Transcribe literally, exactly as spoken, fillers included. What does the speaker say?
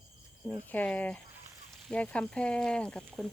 นี่แค่ ยายคำแพงกับคุณ